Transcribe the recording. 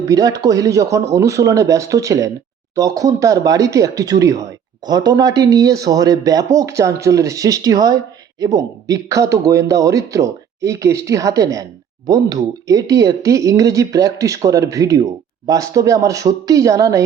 বিরাট কোহলি যখন অনুশীলনে ব্যস্ত ছিলেন, তখন তার বাড়িতে একটি চুরি হয়। ঘটনাটি নিয়ে শহরে ব্যাপক চাঞ্চল্যের সৃষ্টি হয় এবং বিখ্যাত গোয়েন্দা অরিত্র এই কেসটি হাতে নেন। বন্ধু, এটি একটি ইংরেজি প্র্যাকটিস করার ভিডিও। বাস্তবে আমার সত্যিই জানা নেই।